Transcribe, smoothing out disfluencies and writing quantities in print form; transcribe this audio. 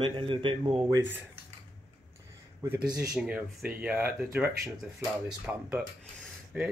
A little bit more with the positioning of the direction of the flow of this pump, but